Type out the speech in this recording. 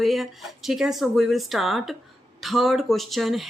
ہوئے آ، ٹھیک ہے۔ So we will start third question.